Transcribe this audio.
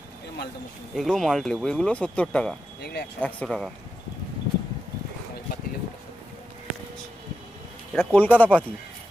এগুলো মালটা লেবু, এগুলো 70 টাকা, 100 টাকা। এটা কলকাতা পাতি।